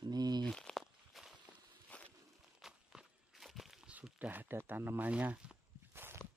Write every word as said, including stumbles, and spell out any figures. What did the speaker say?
Ini sudah ada tanamannya.